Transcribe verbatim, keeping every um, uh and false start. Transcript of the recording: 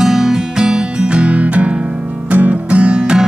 (no speech)